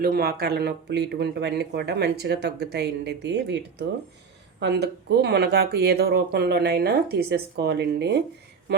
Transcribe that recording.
మోకాళ్ళ నొప్పులు ఇటువంటివన్నీ కూడా మంచిగా తగ్గుతాయండి ఇది వీటితో. అందుకు మునగాకు ఏదో రూపంలోనైనా తీసేసుకోవాలండి.